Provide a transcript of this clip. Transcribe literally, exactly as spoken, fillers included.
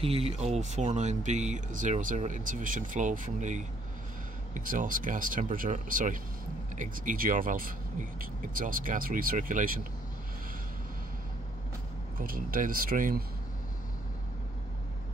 P oh four nine B zero zero, insufficient flow from the exhaust gas temperature, sorry, E G R valve, exhaust gas recirculation. Go to the data stream.